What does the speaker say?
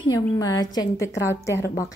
ខ្ញុំចេញទៅក្រោយផ្ទះរបស់។